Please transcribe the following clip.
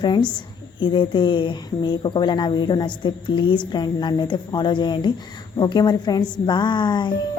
Friends, ఇదైతే మీకు ఒకవేళ నా వీడియో నచ్చితే ప్లీజ్ ఫ్రెండ్ నన్ను అయితే ఫాలో చేయండి. ఓకే మరి ఫ్రెండ్స్, బాయ్.